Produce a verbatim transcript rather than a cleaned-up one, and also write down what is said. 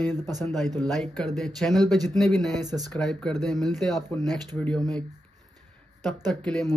पसंद आई तो लाइक कर दें, चैनल पे जितने भी नए हैं सब्सक्राइब कर दें। मिलते हैं आपको नेक्स्ट वीडियो में, तब तक के लिए।